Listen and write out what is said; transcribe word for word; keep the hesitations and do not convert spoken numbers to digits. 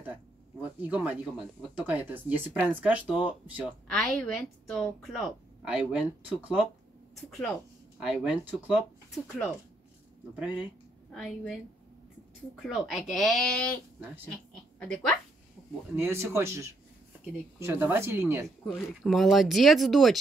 Это. Вот 이것만, 이것만. Вот только это. Если правильно скажешь, то все. I went to club. I went to club. To club. I went to club. To club. Ну, проверяй. I went to club. Okay. Да, все. 아, 내 거야? Не, если хочешь. 오케이, 내 거. Что, давать или нет? Молодец, дочь.